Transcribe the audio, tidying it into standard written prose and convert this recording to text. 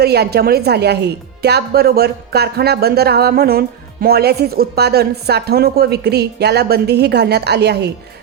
यांच्यामुळे झाले आहे. त्याबरोबर कारखाना बंद राहावा म्हणून मॉलॅसिस उत्पादन, साठवणूक व विक्री याला बंदीही घालण्यात आली आहे.